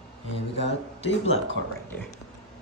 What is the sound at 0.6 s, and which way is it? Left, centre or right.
Speech, left.